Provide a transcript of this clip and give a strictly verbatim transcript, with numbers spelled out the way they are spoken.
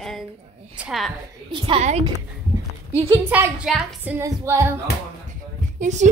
And tag. Tag. You can tag Jackson as well. No, I'm not. Yes, you.